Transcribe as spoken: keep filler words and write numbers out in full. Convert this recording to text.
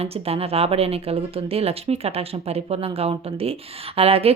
మంచి ధన రాబడి అనేది కలుగుతుంది. లక్ష్మీ కటాక్షం పరిపూర్ణంగా ఉంటుంది. అలాగే.